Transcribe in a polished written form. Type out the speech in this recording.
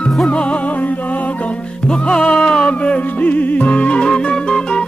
Քո մայրական թող հավերժ լինի։